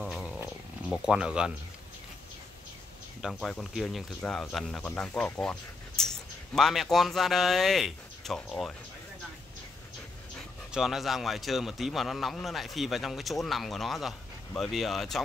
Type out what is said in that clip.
Một con ở gần. Đang quay con kia nhưng thực ra ở gần là còn đang có ở con. Ba mẹ con ra đây. Trời ơi. Cho nó ra ngoài chơi một tí mà nó nóng nó lại phi vào trong cái chỗ nằm của nó rồi. Bởi vì ở trong.